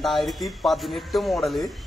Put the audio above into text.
2018 model.